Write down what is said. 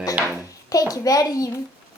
Peki vereyim.